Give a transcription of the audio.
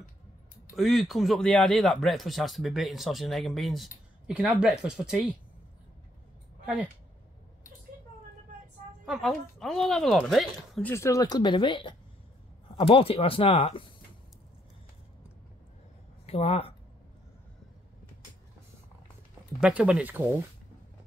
Who comes up with the idea that breakfast has to be bacon, sausage and egg and beans? You can have breakfast for tea. Can you? Just keep rolling about size. I'll have a lot of it. Just a little bit of it. I bought it last night. Look at that. Better when it's cold.